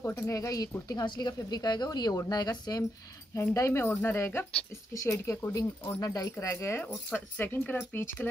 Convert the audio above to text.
Cotton रहेगा। ये कुर्ती घासली का फैब्रिक आएगा और ये ओढ़ना आएगा, same hand die में ओढ़ना रहेगा। इसके शेड के अकॉर्डिंग ओढ़ना डाई कराया गया है। और second colour peach colour.